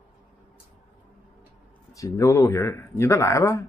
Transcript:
锦州豆皮儿，你再来吧。